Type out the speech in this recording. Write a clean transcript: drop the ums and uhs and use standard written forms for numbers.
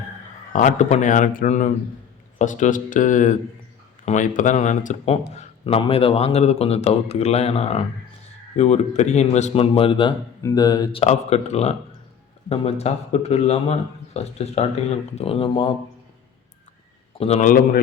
ஆட்டு பண்ணை ஆரம்பிக்கணும்னு ஃபஸ்ட்டு நம்ம இப்போ தான் நினச்சிருப்போம். நம்ம இதை வாங்குறத கொஞ்சம் தவிர்த்துக்கலாம். ஏன்னா இது ஒரு பெரிய இன்வெஸ்ட்மெண்ட் மாதிரி தான் இந்த சாப் கட்டர்லாம். நம்ம சாப் கட்ரு இல்லாமல் ஃபஸ்ட்டு ஸ்டார்டிங்கில் கொஞ்சம் கொஞ்சமாக கொஞ்சம் நல்ல முறையில்.